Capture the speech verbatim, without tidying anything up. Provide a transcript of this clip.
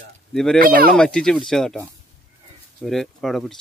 ഇവര് വെള്ളം വറ്റിച്ച് പിടിച്ചതാട്ടോ. ഇവര് അവിടെ പിടിച്ചു.